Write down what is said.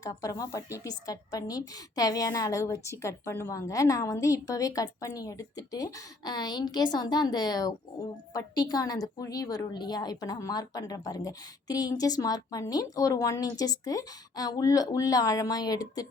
அப்புறமா பட்டி piece cut பண்ணி தேவையான அளவு வச்சு கட் பண்ணுவாங்க. நான் வந்து இப்போவே கட் பண்ணி எடுத்துட்டு இன்கேஸ் வந்து அந்த பட்டிக்கான அந்த குழி வரும் இல்லையா, இப்போ நான் மார்க் பண்ணுறேன் பாருங்கள். 3 இன்ச்சஸ் மார்க் பண்ணி ஒரு 1 இன்ச்சஸ்க்கு உள்ள ஆழமாக எடுத்துட்டு.